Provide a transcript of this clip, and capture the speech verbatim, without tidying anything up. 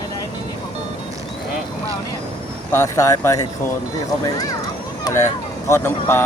ปลาทรายปลาเห็ดโคนที่เขาไป อะไรทอดน้ำปลา